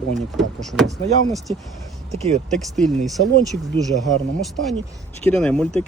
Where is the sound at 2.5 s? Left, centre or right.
Centre.